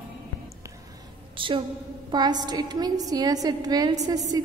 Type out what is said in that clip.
जो past it means यहाँ से 12 से 6।